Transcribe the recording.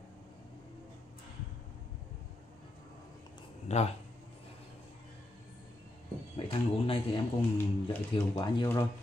Rồi mấy thằng gún này thì em cũng giới thiệu quá nhiều rồi.